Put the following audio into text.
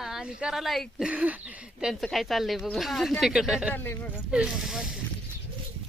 आणि करा लाईक. त्यांचं काय चाललंय बघ तिकडं. चाललंय बघा.